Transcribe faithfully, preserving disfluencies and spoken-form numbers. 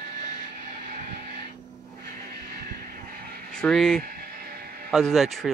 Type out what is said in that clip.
Tree. How does that tree